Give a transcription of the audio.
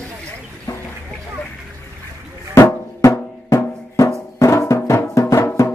(no speech)